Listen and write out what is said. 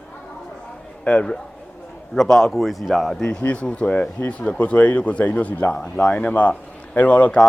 အဲ rapper အကိုကြီးစီလာတာဒီ Hisu ဆိုရဲ Hisu ဆိုကိုဇွဲကြီးတို့ကိုဇိန်တို့စီလာလာရင်းနဲ့မှအဲ့တော့ကား။